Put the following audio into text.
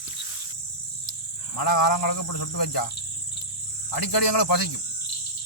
மழை காலங்களுக்கு இப்படி சுட்டு வச்சா அடிக்கடி எங்களுக்கு பசிக்கும்.